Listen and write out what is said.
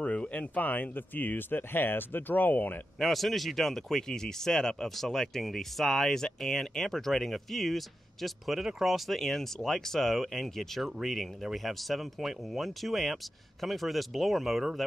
Through and find the fuse that has the draw on it. Now, as soon as you've done the quick, easy setup of selecting the size and amperage rating of fuse, just put it across the ends like so and get your reading. There we have 7.12 amps coming through this blower motor that